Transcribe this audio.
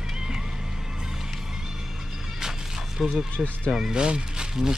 По запчастям, да? Ну,